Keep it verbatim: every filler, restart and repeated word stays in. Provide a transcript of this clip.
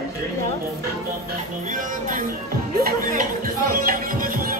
Nu is perfect.